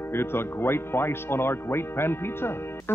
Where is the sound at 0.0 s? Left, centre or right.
Left.